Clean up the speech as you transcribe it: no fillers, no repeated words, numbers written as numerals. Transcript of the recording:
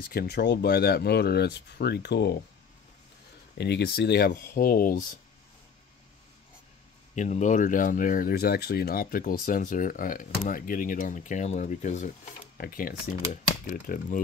It's controlled by that motor. That's pretty cool. And you can see they have holes in the motor down there. There's actually an optical sensor. I'm not getting it on the camera because I can't seem to get it to move.